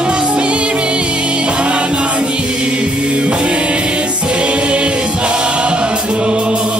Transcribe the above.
My spirit says the Lord.